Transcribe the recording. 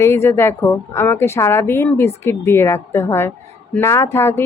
এই যে দেখো, আমাকে সারাদিন বিস্কিট দিয়ে রাখতে হয়, না থাকলে।